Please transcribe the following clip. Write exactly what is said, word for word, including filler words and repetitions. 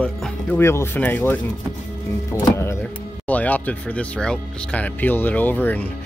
But you'll be able to finagle it and, and pull it out of there. Well, I opted for this route, just kind of peeled it over and